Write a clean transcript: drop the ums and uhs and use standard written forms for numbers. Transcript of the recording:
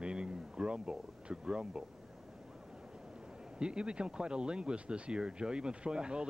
Meaning grumble, to grumble. You become quite a linguist this year, Joe. You've been throwing in all